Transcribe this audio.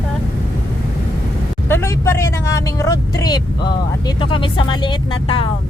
Tuloy pa rin ang aming road trip. Oh, andito kami sa maliit na town.